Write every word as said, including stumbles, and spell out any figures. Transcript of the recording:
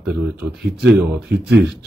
Дээр байж байгаад хэзээ яваад хэзээ ирж.